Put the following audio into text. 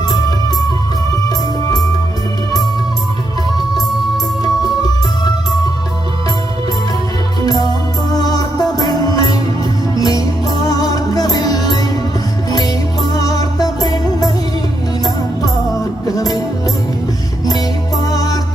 நான் பார்த்த பெண்ணை நீ பார்க்கவில்லை, நீ பார்த்த பெண்ணை நான் பார்க்கவில்லை, நீ பார்த்த.